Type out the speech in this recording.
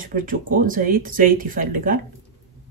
ብርጭቆ ዘይት፣ ዘይት ይፈልጋል።